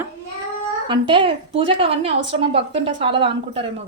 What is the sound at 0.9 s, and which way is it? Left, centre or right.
A woman's voice, centre.